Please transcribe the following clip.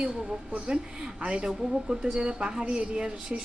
উপভোগ করবেন। আর এটা উপভোগ করতে চাইলে পাহাড়ি এরিয়ার সেই।